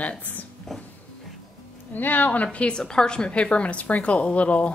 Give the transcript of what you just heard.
And now on a piece of parchment paper, I'm going to sprinkle a little